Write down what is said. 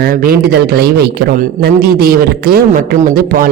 வேண்டுதல்களை வைக்கிறோம். நந்தி தேவருக்கு மற்றும் வந்து பால்.